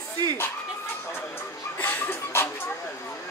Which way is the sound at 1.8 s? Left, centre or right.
Left.